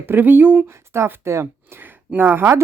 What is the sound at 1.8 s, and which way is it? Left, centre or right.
Speech, right.